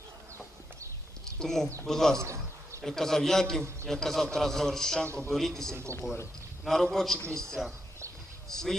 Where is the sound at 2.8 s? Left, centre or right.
Centre.